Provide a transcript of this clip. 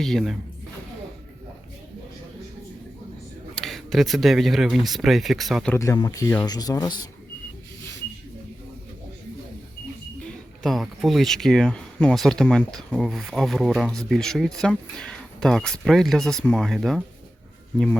України. 39 гривень спрей-фіксатор для макіяжу зараз. Так, полички, ну, асортимент в Аврора збільшується. Так, спрей для засмаги, да?